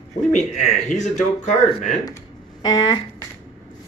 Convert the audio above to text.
What do you mean, eh? He's a dope card, man. Eh.